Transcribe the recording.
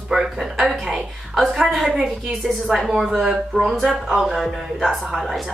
Broken. Okay, I was kind of hoping I could use this as like more of a bronzer. Oh no, no, that's a highlighter.